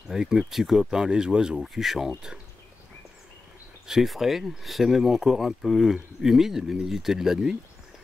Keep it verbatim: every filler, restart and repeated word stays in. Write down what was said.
Avec mes petits copains les oiseaux qui chantent. C'est frais, c'est même encore un peu humide, l'humidité de la nuit.